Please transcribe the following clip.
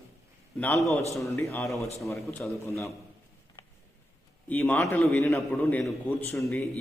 4వ వచనం నుండి 6వ వచనం వరకు చదువుకుందాం. ఈ మాటలు వినినప్పుడు నేను కూర్చుండి.